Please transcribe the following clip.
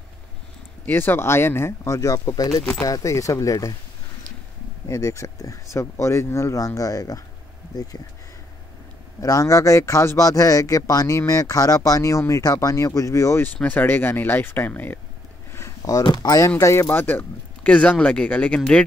ये सब आयन है और जो आपको पहले दिखाया था ये सब लेड है। ये देख सकते हैं, सब ओरिजिनल रांगा आएगा। देखिए रांगा का एक ख़ास बात है कि पानी में, खारा पानी हो, मीठा पानी हो, कुछ भी हो, इसमें सड़ेगा नहीं, लाइफ टाइम है ये। और आयन का ये बात है कि जंग लगेगा, लेकिन रेट।